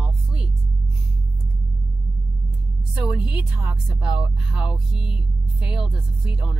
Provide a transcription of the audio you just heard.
Fleet. So when he talks about how he failed as a fleet owner,